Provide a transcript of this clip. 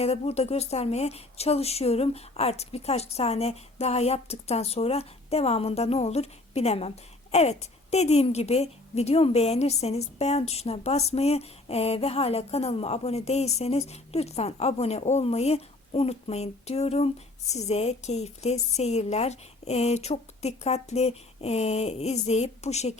Ya da burada göstermeye çalışıyorum. Artık birkaç tane daha yaptıktan sonra devamında ne olur bilemem. Evet, dediğim gibi videomu beğenirseniz beğen tuşuna basmayı ve hala kanalıma abone değilseniz lütfen abone olmayı unutmayın diyorum. Size keyifli seyirler. Çok dikkatli izleyip bu şekilde.